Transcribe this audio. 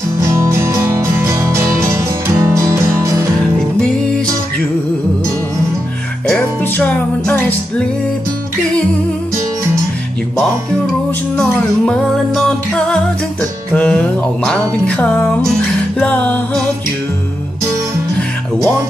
I miss you every time when I sleeping. อยากบอกให้รู้ฉันนอนละเมอและนอนเพ้อถึงแต่เธอออกมาเป็นคำ Love you. I want.